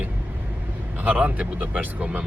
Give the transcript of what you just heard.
Гаранти Будапештського.